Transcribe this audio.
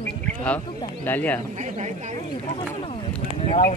हा डालिया.